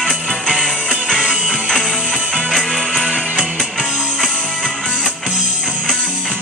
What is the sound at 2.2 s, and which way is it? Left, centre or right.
Music, centre.